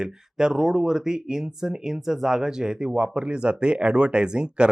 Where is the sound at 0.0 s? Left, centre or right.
Centre.